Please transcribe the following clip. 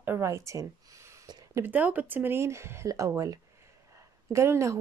Writing. نبداو بالتمرين الأول. قالوا لنا.